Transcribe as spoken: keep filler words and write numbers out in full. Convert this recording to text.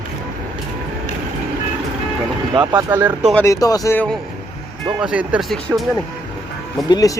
Ano, dapat alerto ka dito kasi yung doon kasi intersection yan eh. Mabilis.